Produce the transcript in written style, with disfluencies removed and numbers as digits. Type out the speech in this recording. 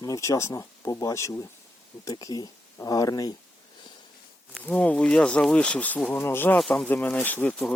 Ми вчасно побачили. Такий гарний. Знову я залишив свого ножа там, де ми знайшли того.